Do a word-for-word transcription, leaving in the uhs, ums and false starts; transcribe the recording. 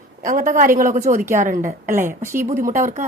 അങ്ങനത്തെ കാര്യങ്ങളൊക്കെ ചോദിക്കാറുണ്ട്, അല്ലേ? പക്ഷെ ഈ ബുദ്ധിമുട്ട് അവർക്ക്.